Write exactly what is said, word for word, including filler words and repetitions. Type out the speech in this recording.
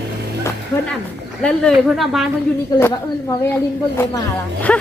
เพิ่นอันแล้วเลยเพิ่นว่าบ้านเพิ่นอยู่นี่ก็เลยว่าเออมาแวะลินเบิ่งเลยมาล่ะ.